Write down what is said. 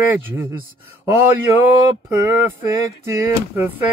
All your perfect imperfections.